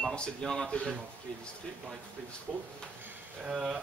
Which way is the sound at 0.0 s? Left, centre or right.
Centre.